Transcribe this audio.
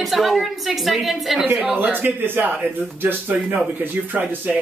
It's 106 seconds and it's over. Now let's get this out, and just so you know, because you've tried to say,